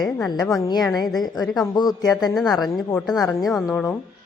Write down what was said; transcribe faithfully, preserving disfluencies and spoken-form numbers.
നല്ല ഭംഗിയാണ്. ഇത് ഒരു കമ്പ് കുത്തിയാൽ തന്നെ നിറഞ്ഞ് പോട്ട് നിറഞ്ഞ് വന്നോളും.